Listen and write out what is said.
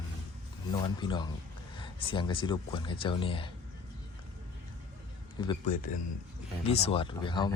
นอนพี่น้อง เสียงก็สิรบกวนเขาเจ้าแหน่ ไปเปิดอันรีสอร์ทไปเฮา